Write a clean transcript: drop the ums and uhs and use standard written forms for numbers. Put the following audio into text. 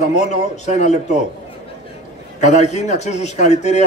Μόνο σε ένα λεπτό. Καταρχήν, αξίζουν συγχαρητήρια.